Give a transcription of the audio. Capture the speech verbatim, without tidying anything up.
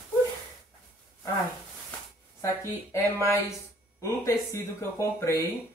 Ui. Ai, isso aqui é mais um tecido que eu comprei.